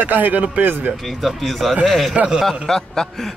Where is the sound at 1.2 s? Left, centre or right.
Centre.